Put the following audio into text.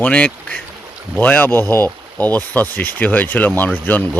অনেক ভয়াবহ অবস্থা সৃষ্টি হয়েছিল, মানুষজন।